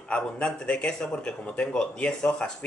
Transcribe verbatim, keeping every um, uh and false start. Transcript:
Abundante de queso, porque como tengo diez hojas